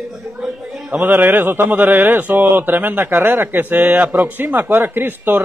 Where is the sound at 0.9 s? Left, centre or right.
Right.